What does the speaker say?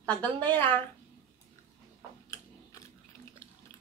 Tagal na yan ah.